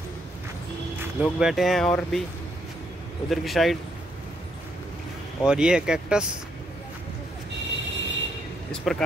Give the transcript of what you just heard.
लोग बैठे हैं और भी उधर की साइड। और ये है कैक्टस, इस प्रकार।